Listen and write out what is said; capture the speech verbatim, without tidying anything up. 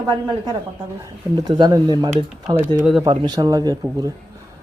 বাড়ির মালিকেরা কথা কইছে। এমনিতে জানেন নি, মাটি ফালাইতে গেলে যে পারমিশন লাগে পুকুরে?